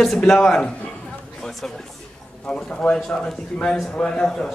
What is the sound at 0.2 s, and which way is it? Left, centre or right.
Speech, centre.